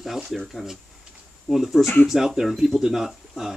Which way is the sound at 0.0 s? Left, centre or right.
Centre.